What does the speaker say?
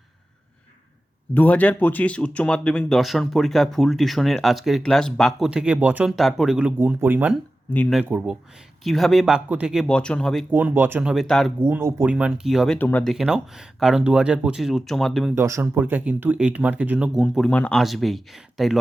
2025 উচ্চ মাধ্যমিক দর্শন পরীক্ষা ফুল টিউশনের আজকের ক্লাস বাক্য থেকে বচন, তারপর এগুলো গুণ পরিমাণ নির্ণয় করব। কিভাবে বাক্য থেকে বচন হবে, কোন বচন হবে, তার গুণ ও পরিমাণ কি হবে তোমরা দেখে নাও। কারণ 2025 উচ্চ মাধ্যমিক দর্শন পরীক্ষা কিন্তু 8 মার্কের জন্য গুণ পরিমাণ আসবেই, তাই।